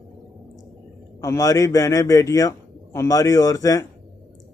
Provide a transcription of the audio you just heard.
हमारी बहनें बेटियां, हमारी औरतें।